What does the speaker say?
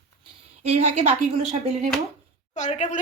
এইভাবে বাকিগুলো সব বেলে নেব। পরোটাগুলো।